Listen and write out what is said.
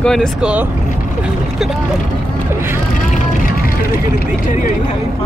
Going to school. Are they gonna be, Jenny? Are you having fun?